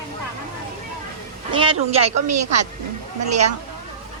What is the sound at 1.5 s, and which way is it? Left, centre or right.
Speech, centre.